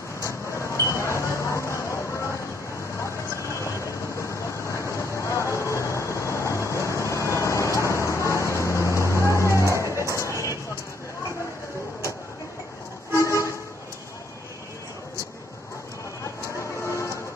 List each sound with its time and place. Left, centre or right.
0.2 s wind chime: left
3.0 s train: left
9.1 s music: left
9.5 s music: right
10.1 s a sound: left
13.1 s vehicle: left